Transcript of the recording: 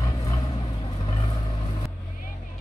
(no speech)